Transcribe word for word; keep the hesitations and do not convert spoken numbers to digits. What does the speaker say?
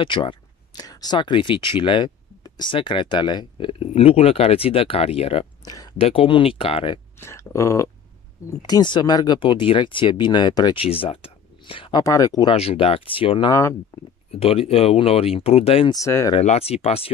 Fecioară. Sacrificiile, secretele, lucrurile care țin de carieră, de comunicare, tind să meargă pe o direcție bine precizată. Apare curajul de a acționa, uneori imprudențe, relații pasionale.